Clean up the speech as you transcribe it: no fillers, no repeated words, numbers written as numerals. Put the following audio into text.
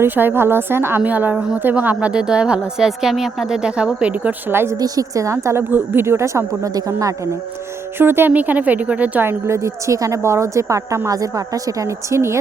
সবাই ভালো আছেন। আমি আল্লাহর রহমতে এবং আপনাদের দয়ায় ভালো আছি। আজকে আমি আপনাদের দেখাবো পেটিকোট সেলাই। যদি শিখতে চান তাহলে ভিডিওটা সম্পূর্ণ দেখুন না টেনে। শুরুতে আমি এখানে পেটিকোটের জয়েন্টগুলো দিচ্ছি। এখানে বড় যে পাটটা, মাঝের পাটটা সেটা নিচ্ছি, নিয়ে